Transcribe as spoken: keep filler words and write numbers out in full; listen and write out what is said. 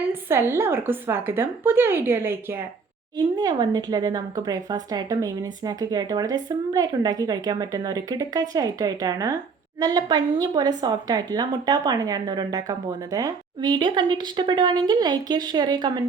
Friends, എല്ലാവർക്കും സ്വാഗതം പുതിയ വീഡിയോയിലേക്ക്. ഇന്ന് ഞാൻ വന്നിട്ടുള്ളത് നമുക്ക് ബ്രേക്ക്ഫാസ്റ്റ് ആയിട്ടും ഈവനിങ് സ്നാക്കൊക്കെ ആയിട്ട് വളരെ സിമ്പിളായിട്ട് ഉണ്ടാക്കി കഴിക്കാൻ പറ്റുന്ന ഒരു കിടുക്കാച്ചി ഐറ്റമായിട്ടാണ്. നല്ല പഞ്ഞി പോലെ സോഫ്റ്റ് ആയിട്ടുള്ള മുട്ടാപ്പാണ് ഞാൻ ഇന്നിവിടെ ഉണ്ടാക്കാൻ പോകുന്നത്. വീഡിയോ കണ്ടിട്ട് ഇഷ്ടപ്പെടുവാണെങ്കിൽ ലൈക്ക് ചെയ്യുക, ഷെയർ ചെയ്യുക, കമൻറ്റ്.